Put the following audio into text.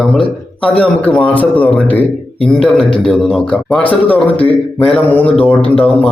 നമ്മൾ ആദ്യം നമുക്ക് വാട്സപ്പ് തുറന്നിട്ട് ഇന്റർനെറ്റിന്റെ ഒന്ന് നോക്കാം. വാട്സപ്പ് തുറന്നിട്ട് മേലെ 3 ഡോട്ട് ഉണ്ടാവും.